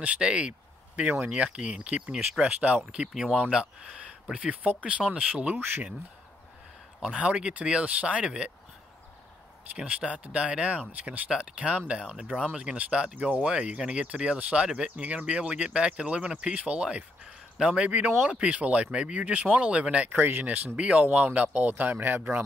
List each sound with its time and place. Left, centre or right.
0.0 s speech: centre
7.0 s speech: centre
9.8 s speech: right
20.2 s speech: right
20.4 s speech: right